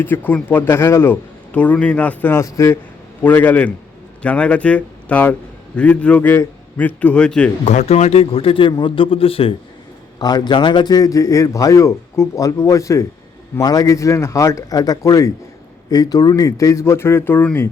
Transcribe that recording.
কিছুক্ষণ পর দেখা গেল তরুণী নাচতে নাচতে পড়ে গেলেন। জানা গেছে তার হৃদরোগে মৃত্যু হয়েছে। ঘটনাটি ঘটেছে মধ্যপ্রদেশে। আর জানা গেছে যে এর ভাইও খুব অল্প বয়সে মারা গেছিলেন হার্ট অ্যাটাক করেই। এই তরুণী 23 বছরের তরুণী।